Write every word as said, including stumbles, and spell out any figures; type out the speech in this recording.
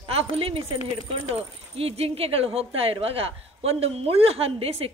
ಆ ಹುಲಿ ಮೀಸೆಯನ್ನು ಹಿಡ್ಕೊಂಡು ಈ ಜಿಂಕೆಗಳು ಹೋಗ್ತಾ ಇರುವಾಗ ಒಂದು ಮುಳ್ಳು ಹಂದಿ ಸಿಕ್ತು.